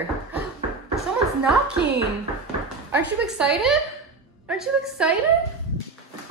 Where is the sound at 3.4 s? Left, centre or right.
Centre.